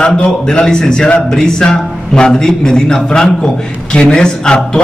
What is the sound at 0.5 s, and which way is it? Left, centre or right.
A man's voice, centre.